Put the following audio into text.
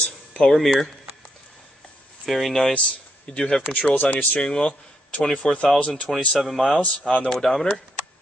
Power mirror. Very nice. You do have controls on your steering wheel. 24,027 miles on the odometer.